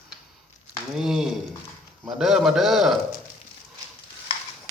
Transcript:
นี่ มาเด้อ มาเด้อ